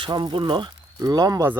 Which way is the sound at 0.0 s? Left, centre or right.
Right.